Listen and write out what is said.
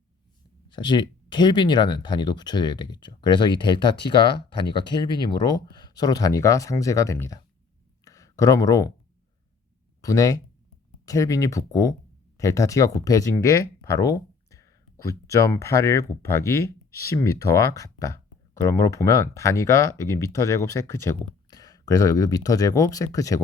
사실 켈빈이라는 단위도 붙여줘야 되겠죠. 그래서 이 델타 T가 단위가 켈빈이므로 서로 단위가 상쇄가 됩니다. 그러므로 분의 켈빈이 붙고 델타 T가 곱해진 게 바로 9.81 곱하기 10m와 같다. 그러므로 보면 단위가 여기 미터 제곱 sec 제곱. 그래서 여기도 미터 제곱 sec 제곱.